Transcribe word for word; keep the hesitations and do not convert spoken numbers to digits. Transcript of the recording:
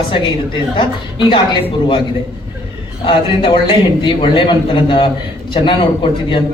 ಆಗಿ ಇರುತ್ತೆ ಅಂತ ಈಗಾಗಲೇ ಪ್ರೂವ್ ಆಗಿದೆ. ಅದರಿಂದ ಒಳ್ಳೆ ಹೆಂಡತಿ, ಒಳ್ಳೆ ಮನೆತನದ, ಚೆನ್ನಾಗಿ ನೋಡ್ಕೊಳ್ತಿದ್ಯಾ.